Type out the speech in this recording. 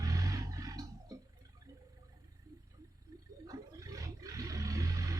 (no speech)